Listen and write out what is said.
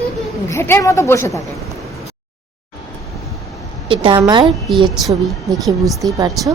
ঘেটের মতো বসে থাকে। এটা আমার বিয়ের ছবি, দেখে বুঝতেই পারছো।